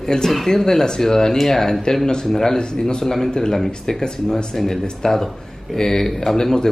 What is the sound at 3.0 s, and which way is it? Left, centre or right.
Speech, centre.